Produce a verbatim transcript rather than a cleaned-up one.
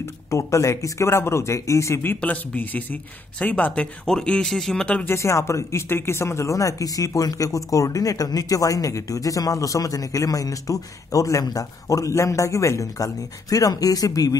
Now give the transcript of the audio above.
Total है किसके बराबर हो जाए, ए से B plus B से सी, सही बात है। और ए से सी मतलब जैसे यहाँ पर इस तरीके से समझ लो ना कि सी पॉइंट के कुछ कोऑर्डिनेट नीचे वाई नेगेटिव, जैसे मान लो समझने के लिए माइनस टू और लेमडा, और लेमडा की वैल्यू निकालनी है, फिर हम ए से बी भी।